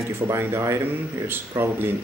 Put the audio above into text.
Thank you for buying the item. It's probably an